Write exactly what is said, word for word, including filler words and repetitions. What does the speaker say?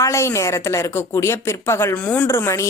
மாலை நேரத்துல இருக்கக்கூடிய பிற்பகல் மூன்று மணி.